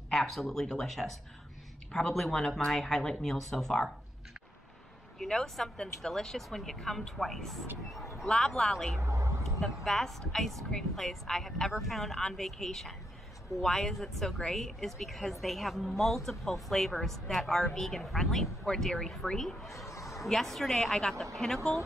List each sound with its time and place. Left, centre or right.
0.1 s a woman's voice: centre
5.2 s a woman's voice: centre
7.9 s vehicle: centre
8.3 s a man's voice: centre
9.0 s vehicle: right
9.4 s a woman's voice: centre
19.7 s a sound: left
20.0 s a woman's voice: centre